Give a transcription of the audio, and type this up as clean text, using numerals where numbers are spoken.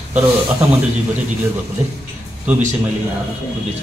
तर अर्थमन्त्रीज्यूको चाहिँ डिक्लेयर भएकोले त्यो विषय मैले यहाँहरूको बिच।